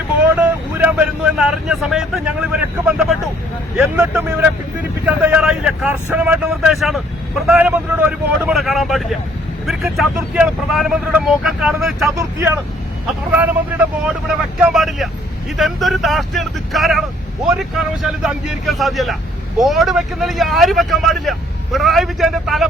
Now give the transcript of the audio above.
Board ഊരാൻ വരുന്നു എന്ന് അറിഞ്ഞ സമയത്ത് ഞങ്ങൾ ഇവരൊക്കെ ബന്ധപ്പെട്ടു. എന്നിട്ടും ഇവരെ പിന്തിരിപ്പിക്കാൻ തയ്യാറായില്ല. കർശനമായിട്ട് നിർദ്ദേശമാണ്. പ്രധാനമന്ത്രിയുടെ ഒരു ബോർഡ് കൂടെ കാണാൻ പാടില്ല. ഇവർക്ക് ചതുർത്ഥിയാണ്. പ്രധാനമന്ത്രിയുടെ മുഖം കാണുന്നത് ചതുർത്ഥിയാണ്. ആ പ്രധാനമന്ത്രിയുടെ ബോർഡ് ഇവിടെ വെക്കാൻ പാടില്ല. ഇതെന്തൊരു ധാർഷ്ട്യമാണ്, ധിക്കാരാണ്. ഒരു കാരണവശാലും ഇത് അംഗീകരിക്കാൻ സാധ്യമല്ല. ബോർഡ് വെക്കുന്നില്ലെങ്കിൽ ആരും വെക്കാൻ പാടില്ല. പിണറായി വിജയന്റെ തല.